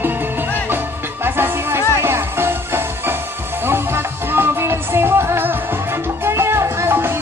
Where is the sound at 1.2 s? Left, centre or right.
Right.